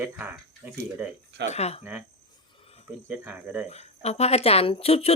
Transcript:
75จังซี่ก็ได้ ครับ ค่ะ นะ เป็น75ก็ได้ เอาพระอาจารย์ชุด